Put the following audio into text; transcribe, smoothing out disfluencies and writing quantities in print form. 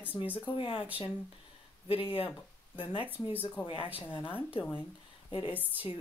Next musical reaction video, the next musical reaction that I'm doing, it is to